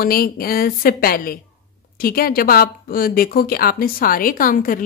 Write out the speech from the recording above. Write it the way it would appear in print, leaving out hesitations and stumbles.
होने से पहले, ठीक है, जब आप देखो कि आपने सारे काम कर।